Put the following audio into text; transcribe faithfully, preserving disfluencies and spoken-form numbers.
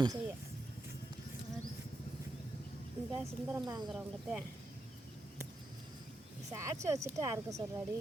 செய்ய இந்த சுந்தரமாங்கிறவங்கத்த சாட்சி வச்சுட்டு அறுக்க சொல்கிறாடி.